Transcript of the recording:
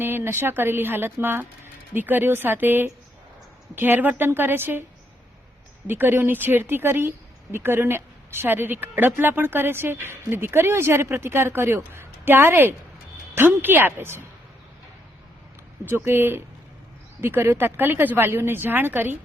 નશા કરેલી હાલતમાં દીકરીઓ સાથે ગેરવર્તન કરે છે, દીકરીઓની છેડતી કરી દીકરીઓને શારીરિક અડપલા પણ કરે છે અને દીકરીઓએ જ્યારે પ્રતિકાર કર્યો ત્યારે ધમકી આપે છે. જોકે દીકરીઓ તાત્કાલિક જ વાલીઓને જાણ કરી.